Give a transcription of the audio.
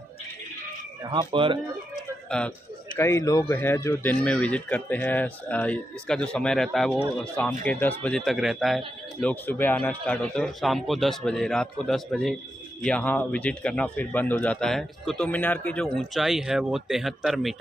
यहाँ पर कई लोग हैं जो दिन में विज़िट करते हैं। इसका जो समय रहता है वो शाम के 10 बजे तक रहता है। लोग सुबह आना स्टार्ट होते हैं और शाम को 10 बजे, रात को 10 बजे यहाँ विज़िट करना फिर बंद हो जाता है। कुतुब मीनार की जो ऊंचाई है वो 73 मीटर।